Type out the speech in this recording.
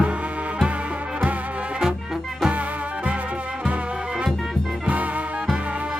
(no speech)